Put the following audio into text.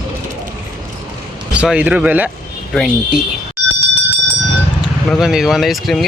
So ಇದ್ರ ಬೆಲೆ 20. ಮಗಂದು ಇದು ಒಂದು ಐಸ್ ಕ್ರೀಮ್ಗೆ.